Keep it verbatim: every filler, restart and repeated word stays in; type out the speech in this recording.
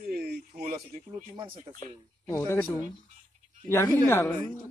এই ফুল আছে, এগুলো কি মানুষের কাছে? অ, তাকেতো। ইয়াৰখিনি আৰু।